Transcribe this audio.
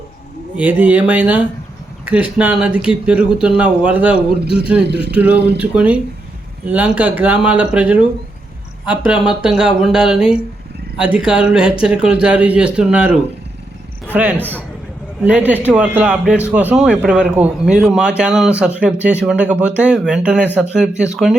ఏది ఏమైనా కృష్ణా నదికి పెరుగుతున్న వరద ఉధృతిని దృష్టిలో ఉంచుకొని లంక గ్రామాల ప్రజలు అప్రమత్తంగా ఉండాలని అధికారులు హెచ్చరికలు జారీ చేస్తున్నారు. ఫ్రెండ్స్, లేటెస్ట్ వార్తల అప్డేట్స్ కోసం ఇప్పటి వరకు మీరు మా ఛానల్ను సబ్స్క్రైబ్ చేసి ఉండకపోతే వెంటనే సబ్స్క్రైబ్ చేసుకోండి.